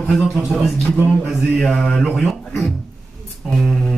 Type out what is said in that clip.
Représente l'entreprise Guiban basée à Lorient. On